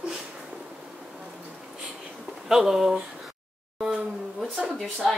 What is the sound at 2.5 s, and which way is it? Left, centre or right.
Speech, centre.